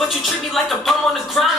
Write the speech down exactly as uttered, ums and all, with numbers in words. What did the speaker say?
But you treat me like a bum on the ground.